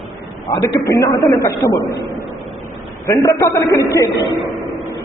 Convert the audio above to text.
அதுக்கு பின்னால் தான் எனக்கு கஷ்டம் வரும். ரெண்டு ரக்காத்து எனக்கு நிற்க.